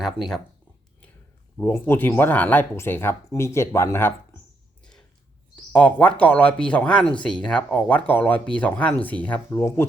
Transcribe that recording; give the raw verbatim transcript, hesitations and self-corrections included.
ครับนี่ครับ หลวงปู่ทิมวัดหารไร่ปลูกเสกครับ มีเจ็ดวันนะครับ ออกวัดเกาะลอยปีสองห้าหนึ่งสี่นะครับ ออกวัดเกาะลอยปีสองห้าหนึ่งสี่ครับ หลวงปู่